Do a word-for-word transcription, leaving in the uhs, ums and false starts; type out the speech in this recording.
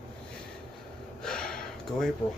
Go April.